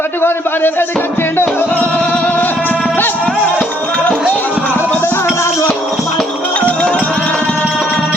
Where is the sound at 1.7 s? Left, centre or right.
Left.